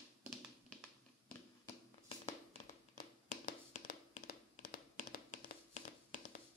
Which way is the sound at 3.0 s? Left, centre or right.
Left.